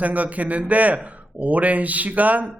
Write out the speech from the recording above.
생각했는데 오랜 시간.